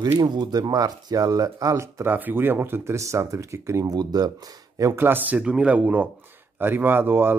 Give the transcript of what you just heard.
Greenwood e Martial, altra figurina molto interessante perché Greenwood è un classe 2001, arrivato